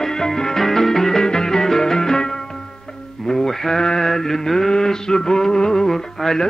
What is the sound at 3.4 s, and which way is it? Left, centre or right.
Mantra, centre.